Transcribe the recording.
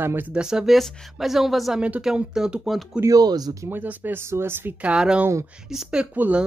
Vazamento dessa vez, mas é um vazamento que é um tanto quanto curioso, que muitas pessoas ficaram especulando.